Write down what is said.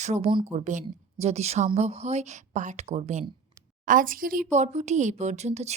শ্রবণ করবেন, যদি সম্ভব হয় পাঠ করবেন। আজকের এই পর্বটি এই পর্যন্ত।